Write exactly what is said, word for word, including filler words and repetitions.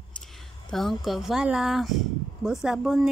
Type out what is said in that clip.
Donc voilà, bosabonner.